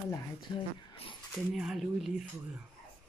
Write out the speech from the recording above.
Legetøj. Den her har Louis lige fået.